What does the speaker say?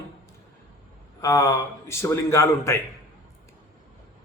శివలింగాలు ఉంటాయి.